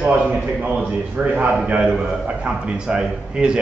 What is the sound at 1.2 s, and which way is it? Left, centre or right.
A man's voice, centre.